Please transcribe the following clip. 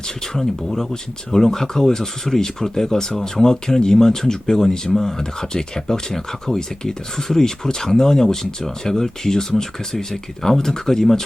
7,000원이 뭐라고 진짜. 물론 카카오에서 수수료 20% 떼가서 정확히는 21,600원이지만 근데 갑자기 개빡치네 카카오 이 새끼들. 수수료 20% 장난하냐고 진짜. 제발 뒤졌으면 좋겠어 이 새끼들. 아무튼 그까지.